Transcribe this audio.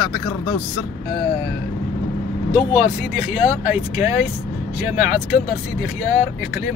يعطيك الرضا والسر. دوار سيدي خيار ايت كايس، جماعة كندر سيدي خيار، إقليم.